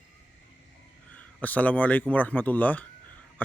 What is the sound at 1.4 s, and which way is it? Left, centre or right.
Speech, left.